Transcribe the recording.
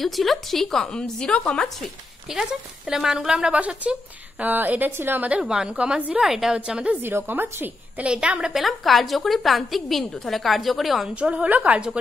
ছিল 3 0, 3, ঠিক আছে? তাহলে মানগুলো আমরা বসাচ্ছি। এটা ছিল আমাদের 1, 0 আর এটা হচ্ছে আমাদের 0, 3। তাহলে এটা আমরা পেলাম কার্যকরী প্রান্তিক বিন্দু। তাহলে কার্যকরী অঞ্চল হলো কার্যকরী।